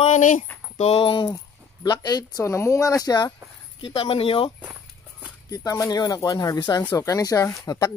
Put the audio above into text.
Ani tong Black 8, so namunga na siya. Kita man niyo na kuan harvestan. So kani siya.